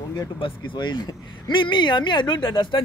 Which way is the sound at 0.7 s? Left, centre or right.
Left.